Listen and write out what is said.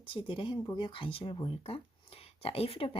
치들의 행복에 관심을 보일까? 자, if the